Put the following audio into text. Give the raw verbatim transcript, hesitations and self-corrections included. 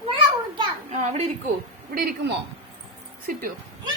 ആ, അവിടെ ഇരിക്കൂ, ഇവിടെ ഇരിക്കുമോ? സിറ്റു.